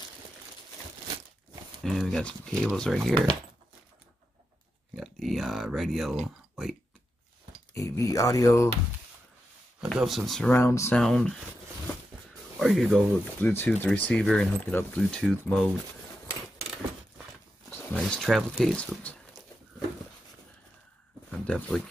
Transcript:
And we got some cables right here. We got the red, yellow, white AV audio. Hook up some surround sound. Or you could go with Bluetooth receiver and hook it up Bluetooth mode. Some nice travel case. Oops. I'm definitely